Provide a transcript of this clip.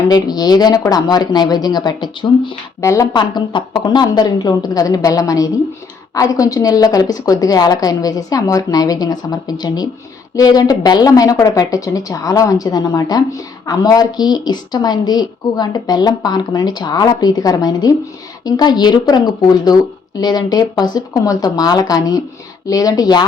పండేటివి ఏదైనా కూడా అమ్మవారికి నైవేద్యంగా పెట్టచ్చు. బెల్లం పానకం తప్పకుండా అందరి ఇంట్లో ఉంటుంది కదండి బెల్లం అనేది. అది కొంచెం నీళ్ళలో కలిపేసి కొద్దిగా ఏలకాయను వేసేసి అమ్మవారికి నైవేద్యంగా సమర్పించండి. లేదంటే బెల్లం అయినా కూడా పెట్టచ్చండి, చాలా మంచిదన్నమాట. అమ్మవారికి ఇష్టమైనది ఎక్కువగా అంటే బెల్లం పానకం అనేది చాలా ప్రీతికరమైనది. ఇంకా ఎరుపు రంగు పూలు, లేదంటే పసుపు కొమ్మలతో మాల కానీ, లేదంటే.